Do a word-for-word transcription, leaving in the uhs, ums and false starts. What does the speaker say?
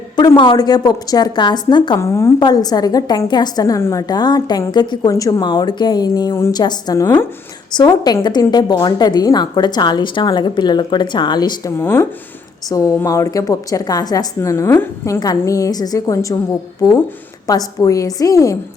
ఎప్పుడు మామిడికాయ పప్పుచారు కాసినా కంపల్సరిగా టెంకేస్తాను అనమాట. టెంకకి కొంచెం మామిడికాయని ఉంచేస్తాను. సో టెంక తింటే బాగుంటుంది, నాకు కూడా చాలా ఇష్టం, అలాగే పిల్లలకు కూడా చాలా ఇష్టము. సో మామిడికాయ పప్పుచారు కాసేస్తున్నాను. ఇంకా అన్నీ వేసేసి కొంచెం ఉప్పు పసుపు వేసి.